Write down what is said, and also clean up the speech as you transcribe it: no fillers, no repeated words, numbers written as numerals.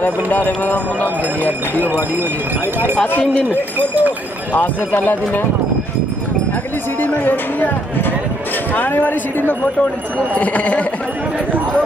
भंडारे में तो बनाते नहीं यार वीडियो वाडियो जी। आज 3 दिन, आज से पहला दिन है। अगली सीढ़ी में देखनी है, आने वाली सीढ़ी में फोटो होनी चाहिए।